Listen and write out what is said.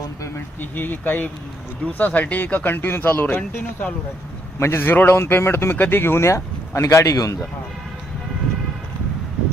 Down payment की ही काही दिवसासाठी का कंटिन्यू चालू राहील? कंटिन्यू चालू राहील. म्हणजे zero down payment, तुम्ही कधी घेऊन या आणि गाडी घेऊन जा. हा.